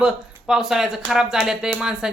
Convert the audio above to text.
पावसाळ्याचं खराब झाल्या ते माणसांच्या.